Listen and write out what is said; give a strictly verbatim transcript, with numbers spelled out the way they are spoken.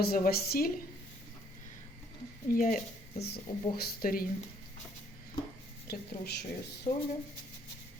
Розова сіль. Я з обох сторін притрушую солью.